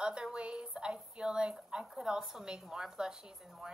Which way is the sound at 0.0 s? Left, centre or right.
Centre.